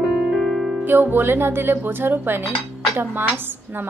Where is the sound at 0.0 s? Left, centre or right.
Centre.